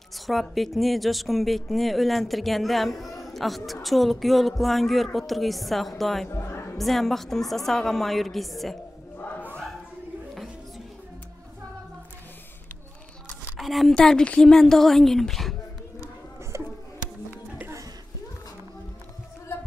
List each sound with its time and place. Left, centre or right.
0.3 s speech: centre
6.3 s music: left
6.8 s speech: centre
13.6 s speech: centre
13.9 s a woman's voice: centre
16.5 s a sound: right
17.3 s music: right